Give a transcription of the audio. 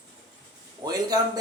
Welcome.